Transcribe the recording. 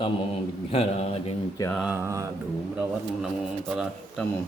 విఘ్నరాజం చ ధూమ్రవర్ణం తదష్టమం.